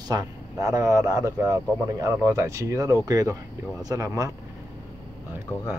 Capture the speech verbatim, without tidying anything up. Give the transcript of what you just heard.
Sàn đã đã, đã được uh, có màn hình Android giải trí rất là ok rồi, điều hòa rất là mát. Đấy, có cả.